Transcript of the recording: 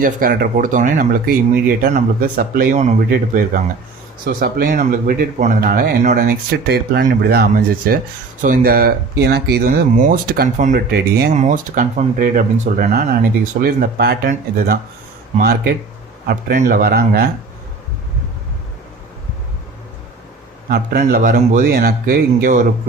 Of character கொடுத்தோன்னே நம்மளுக்கு இமீடியட்டாக நம்மளுக்கு சப்ளையும் ஒன்று விட்டுட்டு போயிருக்காங்க. ஸோ சப்ளையும் நம்மளுக்கு விட்டுட்டு போனதுனால என்னோட next trade plan இப்படி தான் அமைஞ்சிச்சு. ஸோ எனக்கு இது வந்து most confirmed trade. ஏன் most confirm trade அப்படின்னு சொல்கிறேன்னா, நான் நேற்றுக்கு சொல்லியிருந்த பேட்டர்ன் இதுதான். மார்க்கெட் அப் ட்ரெண்டில் வராங்க. அப் ட்ரெண்டில் வரும்போது எனக்கு இங்கே ஒரு